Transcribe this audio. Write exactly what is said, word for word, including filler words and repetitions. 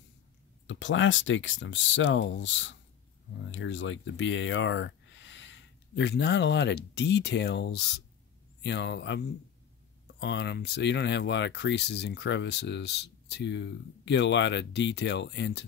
The plastics themselves, uh, here's like the B A R, there's not a lot of details, you know, I'm on 'em, so you don't have a lot of creases and crevices to get a lot of detail into.